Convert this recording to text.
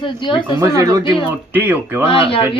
Dios, y como es el último tío que van a, que